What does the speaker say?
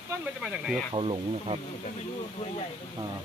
เทือกเขาหลงนะครับ